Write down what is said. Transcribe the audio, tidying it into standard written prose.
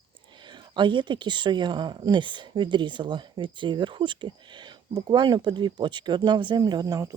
А є такі, що я низ відрізала від цієї верхушки, буквально по дві почки. Одна в землю, одна отут.